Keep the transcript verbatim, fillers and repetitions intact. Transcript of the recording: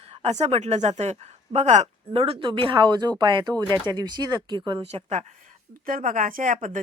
असं म्हटलं जातं. बघा, म्हणून तुम्ही हा जो उपाय आहे तो उद्याच्या दिवशी नक्की करू शकता. तर बघा, अशा या पद्धती.